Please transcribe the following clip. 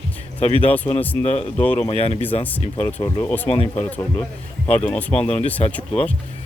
Tabii daha sonrasında Doğu Roma yani Bizans İmparatorluğu, Osmanlı İmparatorluğu, pardon Osmanlı'dan önce Selçuklu var.